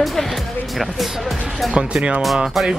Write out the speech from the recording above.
Grazie. Continuiamo a fare il